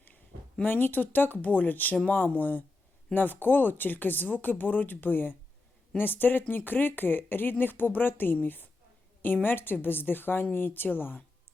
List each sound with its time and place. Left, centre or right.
0.6 s a woman's voice: left